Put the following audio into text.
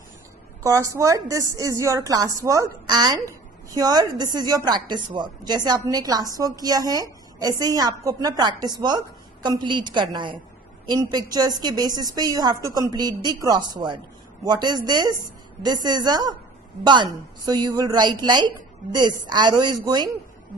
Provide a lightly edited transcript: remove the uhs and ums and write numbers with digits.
Crossword, this is your class work and here this is your practice work. जैसे आपने class work किया है ऐसे ही आपको अपना practice work complete करना है। इन pictures के basis पे you have to complete the crossword. What is this? This is a bun. So you will write like this. Arrow is going.